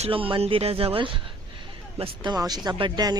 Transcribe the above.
चलो मंदिराजवळ. मस्त मावशीचा बड्डे आणि.